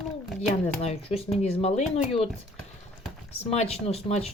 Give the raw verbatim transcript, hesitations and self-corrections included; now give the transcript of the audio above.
Ну, я не знаю, щось мені з малиною. От смачно, смачно.